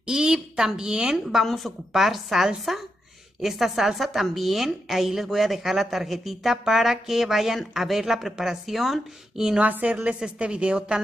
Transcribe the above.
Y también vamos a ocupar salsa. Esta salsa también, ahí les voy a dejar la tarjetita para que vayan a ver la preparación y no hacerles este video tan